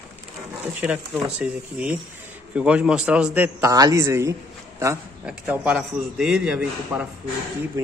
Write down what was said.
Vou tirar aqui pra vocês aqui, que eu gosto de mostrar os detalhes aí, tá? Aqui tá o parafuso dele, já vem com o parafuso aqui.